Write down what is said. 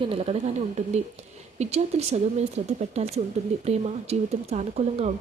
నిలకడగానే ఉంటుంది. విద్యార్థులు చదువు మీద శ్రద్ధ పెట్టాల్సి ఉంటుంది. ప్రేమ జీవితం సానుకూలంగా ఉంటుంది.